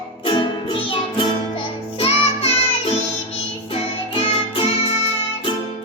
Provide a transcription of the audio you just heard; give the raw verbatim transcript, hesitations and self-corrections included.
Sekian sesekali disediakan.